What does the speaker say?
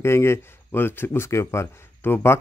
कहेंगे उसके ऊपर। तो बाकी।